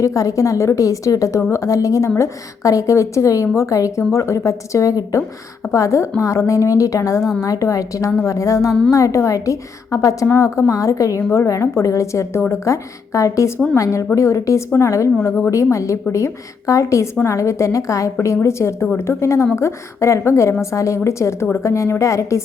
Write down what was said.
ഒരു കറിക്ക് നല്ലൊരു ടേസ്റ്റ് കിട്ടത്തുള്ളൂ. അതല്ലെങ്കിൽ നമ്മൾ കറിയൊക്കെ വെച്ച് കഴിയുമ്പോൾ കഴിക്കുമ്പോൾ ഒരു പച്ചച്ചുവ കിട്ടും. അപ്പോൾ അത് മാറുന്നതിന് വേണ്ടിയിട്ടാണ് അത് നന്നായിട്ട് വഴറ്റണമെന്ന് പറഞ്ഞത്. അത് നന്നായിട്ട് വഴറ്റി ആ പച്ചമണമൊക്കെ മാറിക്കഴിയുമ്പോൾ വേണം പൊടികൾ ചേർത്ത് കൊടുക്കാൻ. 1/4 ടീസ്പൂൺ മഞ്ഞൾപ്പൊടി, 1 ടീസ്പൂൺ അളവിൽ മുളക് പൊടിയും മല്ലിപ്പൊടിയും 1/4 ടീസ്പൂൺ അളവിൽ തന്നെ കായപ്പൊടിയും കൂടി ചേർത്ത് കൊടുത്തു. പിന്നെ നമുക്ക് ഒരല്പം ഗരം മസാലയും കൂടി ചേർത്ത് കൊടുക്കാം. ഞാനിവിടെ 1/2